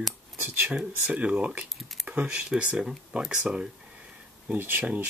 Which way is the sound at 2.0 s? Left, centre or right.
Right.